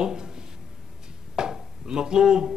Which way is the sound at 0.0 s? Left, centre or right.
Right.